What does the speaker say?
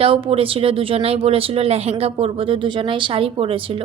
পরেছিল, দুজনাই বলেছিল লেহেঙ্গা পরবো, তো দুজনাই শাড়ি পরেছিল।